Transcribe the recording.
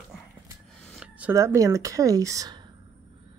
So that being the case,